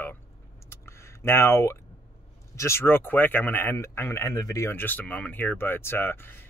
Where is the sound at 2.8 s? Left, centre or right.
Left.